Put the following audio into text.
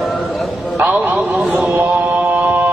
الله.